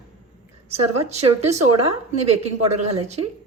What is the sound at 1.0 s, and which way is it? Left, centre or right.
A woman's voice, right.